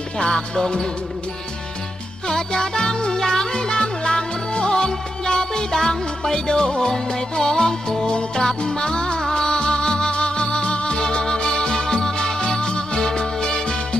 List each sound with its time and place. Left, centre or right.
0.2 s music: left
2.2 s music: left